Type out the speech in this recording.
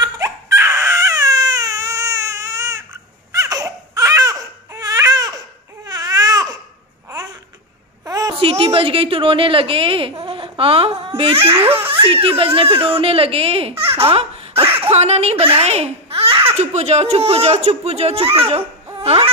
सीटी बज गई तो रोने लगे। हाँ बेटू, सीटी बजने पे रोने लगे। हाँ, अब खाना नहीं बनाए। चुप हो जाओ, चुप हो जाओ, चुप हो जाओ, चुप हो जाओ। हाँ।